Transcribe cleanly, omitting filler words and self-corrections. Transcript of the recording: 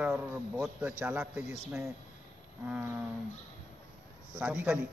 और बहुत चालाक थे, जिसमें सादिक अली।